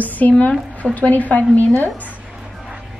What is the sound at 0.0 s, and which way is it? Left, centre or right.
Speech, left.